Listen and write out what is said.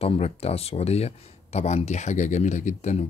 التمر بتاع السعودية. طبعا دي حاجة جميلة جدا.